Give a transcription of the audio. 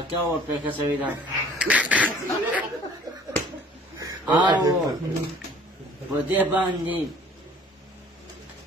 ور پېښه شوې ده او په دې باندې.